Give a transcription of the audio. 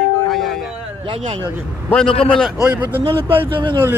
Ah, ya, ya. Ya, ñaño aquí. Bueno, ¿cómo la...? Oye, pero no le pague todavía, no le.